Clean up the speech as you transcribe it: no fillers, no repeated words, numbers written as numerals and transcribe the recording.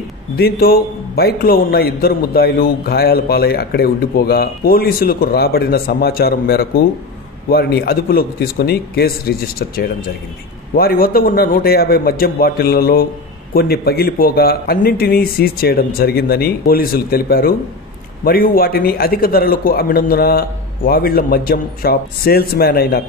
దీంతో బైక్లో ఉన్న ఇద్దరు ముద్దాయిలు గాయాల పాలై అక్కడే ఉండిపోగా పోలీసులకు రాబడిన సమాచారం మేరకు వారిని అదుపులోకి తీసుకుని కేసు రిజిస్టర్ చేయడం జరిగింది. వారి వద్ద ఉన్న 150 మద్యం బాటిళ్లలో కొన్ని పగిలిపోగా అన్నింటినీ సీజ్ చేయడం జరిగిందని పోలీసులు తెలిపారు. మరియు వాటిని అధిక ధరలకు అమ్మినందున వావిళ్ల మద్యం shop sales man అయిన